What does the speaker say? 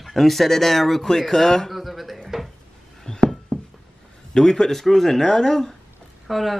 Let me set it down real quick, cuz. That one goes over there. Do we put the screws in now, though? Hold up.